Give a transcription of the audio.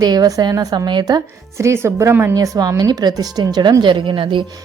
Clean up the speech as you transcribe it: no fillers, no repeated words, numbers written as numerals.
దేవసేన సమేత శ్రీ సుబ్రహ్మణ్య స్వామిని ప్రతిష్ఠించడం జరిగినది.